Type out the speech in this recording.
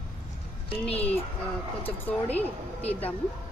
అన్నీ కొంచెం తోడి తీద్దాము.